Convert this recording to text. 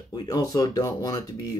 We also don't want it to be